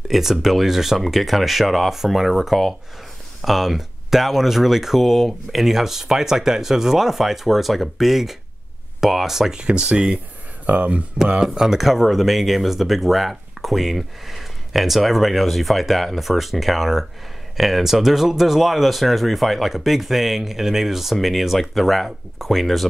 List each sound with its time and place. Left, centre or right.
0.1 s speech: centre
9.6 s speech: right
10.7 s speech: right
11.4 s speech: centre